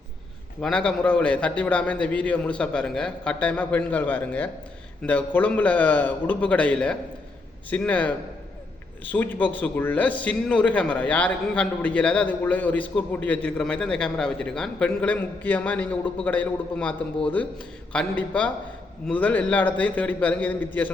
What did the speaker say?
வணக்கம் உறவுகளே, தட்டி விடாமல் இந்த வீடியோ முழுசாக பாருங்கள். கட்டாயமாக பெண்கள் பாருங்கள். இந்த கொழும்புல உடுப்பு கடையில் சின்ன சூச் பாக்ஸுக்குள்ளே சின்ன ஒரு கேமரா, யாருக்கும் கண்டுபிடிக்கலாத, அதுக்குள்ளே ஒரு ஸ்கூப் பூட்டி வச்சிருக்கிற மாதிரி தான் இந்த கேமரா வச்சுருக்கான். பெண்களே முக்கியமாக நீங்கள் உடுப்பு கடையில் உடுப்பு மாற்றும் போது கண்டிப்பாக முதல் எல்லா இடத்தையும் தேடி பாருங்க, எதுவும் வித்தியாசம்.